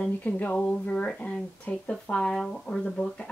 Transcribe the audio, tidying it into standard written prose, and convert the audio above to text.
Then you can go over and take the file or the book.